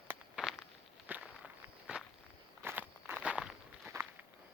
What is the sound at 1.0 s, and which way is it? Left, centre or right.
Walk, right.